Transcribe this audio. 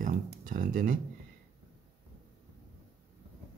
잘 안되네.